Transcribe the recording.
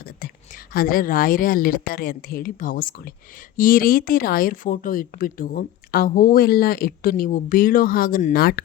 ಆಗುತ್ತೆ. ಅಂದರೆ ರಾಯರೇ ಅಲ್ಲಿರ್ತಾರೆ ಅಂತ ಹೇಳಿ ಭಾವಿಸ್ಕೊಳ್ಳಿ. ಈ ರೀತಿ ರಾಯರ ಫೋಟೋ ಇಟ್ಬಿಟ್ಟು ಆ ಹೂವೆಲ್ಲ ಇಟ್ಟು ನೀವು ಬೀಳೋ ಹಾಗೆ ನಾಟಕ.